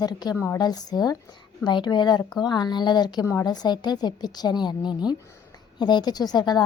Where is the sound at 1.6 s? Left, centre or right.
Left.